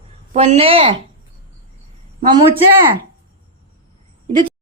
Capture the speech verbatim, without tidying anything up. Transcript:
പൊന്നേ, മമ്മൂച്ചേ, ഇത്.